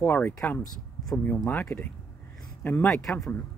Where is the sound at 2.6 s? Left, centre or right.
Left.